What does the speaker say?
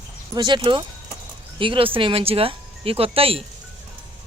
మిరప చెట్లు ఎగురు వస్తున్నాయి మంచిగా. ఈ కొత్తవి.